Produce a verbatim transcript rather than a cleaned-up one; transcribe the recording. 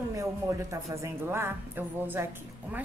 O meu molho tá fazendo lá, eu vou usar aqui uma